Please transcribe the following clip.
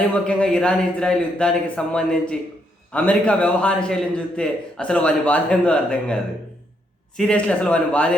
ముఖ్యంగా Iran Israel యుద్ధానికి సంబంధించి అమెరికా వ్యవహార శైలిని చూస్తే అసలు వాని బాధ ఏందో అర్థం కాదు. సీరియస్లీ అసలు వాని బాధ.